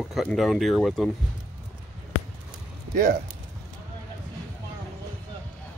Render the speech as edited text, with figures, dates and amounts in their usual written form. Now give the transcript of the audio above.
Cutting down deer with them. Yeah.